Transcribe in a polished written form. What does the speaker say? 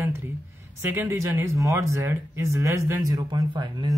than 3. Second region is mod z is less than 0.5, means